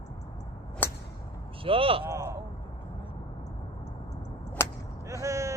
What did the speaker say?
샷!